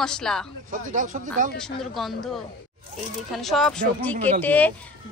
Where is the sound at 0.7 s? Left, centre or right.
Right.